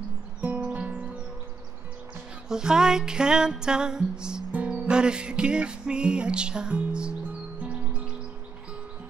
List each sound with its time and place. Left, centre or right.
0.4 s music: right
2.4 s music: centre